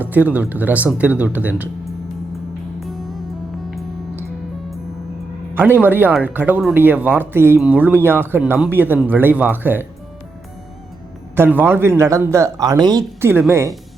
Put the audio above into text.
தீர்ந்து விட்டது, ரசம் தீர்ந்து விட்டது என்று. அன்னை மரியாள் கடவுளுடைய வார்த்தையை முழுமையாக நம்பியதன் விளைவாக தன் வாழ்வில் நடந்த அனைத்திலுமே